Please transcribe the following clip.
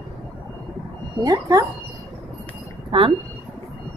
Yeah, come. Come.